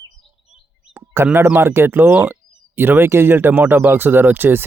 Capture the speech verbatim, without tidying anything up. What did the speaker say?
కన్నడ మార్కెట్లో ఇరవై కేజీల టమోటా బాక్స్ ధర వచ్చేసి.